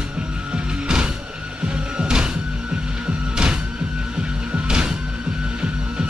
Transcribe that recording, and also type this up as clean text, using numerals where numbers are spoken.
(no speech)